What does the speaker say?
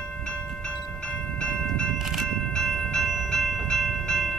(no speech)